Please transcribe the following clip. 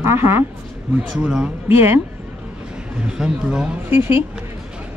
Ajá. Muy chula. Bien. Por ejemplo. Sí, sí.